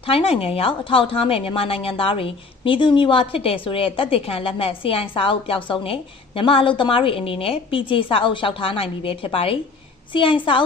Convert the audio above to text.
ထိုင်းနိုင်ငံရောက်အထောက်အထားမဲ့မြန်မာနိုင်ငံသားတွေမည်သူမည်ဝါဖြစ်တယ်ဆိုတဲ့သက်သေခံလက်မှတ် CI စာအုပ်ပျောက်ဆုံးတဲ့မြန်မာအလုပ်သမားတွေအနေနဲ့ PJ စာအုပ်လျှောက်ထားနိုင်ပြီပဲဖြစ်ပါတယ်။ CI စာအုပ်။